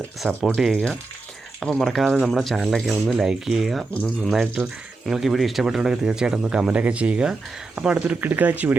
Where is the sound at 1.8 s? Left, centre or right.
Centre.